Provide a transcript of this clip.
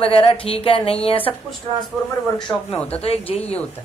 वगैरह ठीक है नहीं है, सब कुछ ट्रांसफार्मर वर्कशॉप में होता है। तो एक जेई ये होता है।